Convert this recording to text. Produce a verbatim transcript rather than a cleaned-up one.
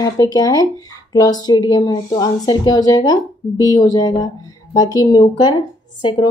यहाँ पे क्या है, क्लॉस्ट्रीडियम है। तो आंसर क्या हो जाएगा, बी हो जाएगा। बाकी म्यूकर सेक्रो।